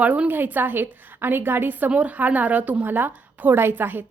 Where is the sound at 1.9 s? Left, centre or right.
Right.